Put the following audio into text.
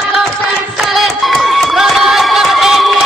Goobtaan iskale. Gabadheeni.